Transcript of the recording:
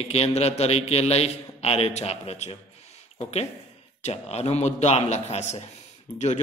કેન્દ્ર તરીકે લઈ આર્ય ચાપ રચ્યો. ઓકે, ચાલો, આનો મુદ્દો આમ લખાશે. જોજો.